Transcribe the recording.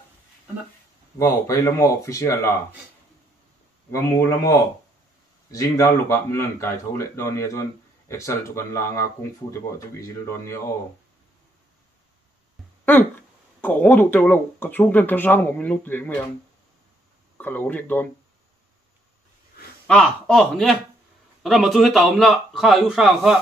Va haw phei la maw official a. Va mu la maw. Zing dar lukah min rawn kai tho leh dawn nia chuan Excel chu kan la anga kung fu te pawh chu i zir dawn nia aw. Ka haw duh teuh lo, ka chhungten thla hrang maw min lo ti leh mai ang, ka lo riak dawn. A, aw, nia. Rama chu hetah awm la, kha u hrang kha.